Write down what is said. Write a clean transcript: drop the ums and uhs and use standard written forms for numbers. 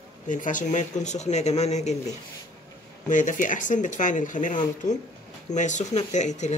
ما ينفعش المية تكون سخنة يا جماعة نعجن بيها، المية دافيه أحسن، بتفاعل الخميره على طول. المية السخنة بتقتل.